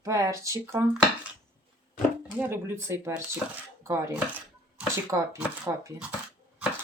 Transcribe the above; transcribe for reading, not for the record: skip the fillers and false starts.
Перчика. Я люблю цей перчик карі. Чи капі.